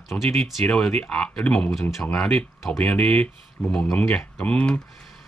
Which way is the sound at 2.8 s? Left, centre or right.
Centre.